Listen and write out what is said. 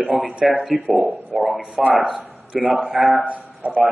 Only 10 people or only 5 do not have a